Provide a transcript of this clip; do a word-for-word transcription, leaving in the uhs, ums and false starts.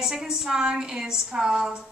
Second song is called.